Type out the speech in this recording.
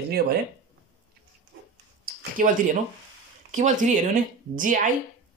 हेर्ने हो भने केबल 3 हेर्नु, केबल 3 हेर्यो भने जेआई।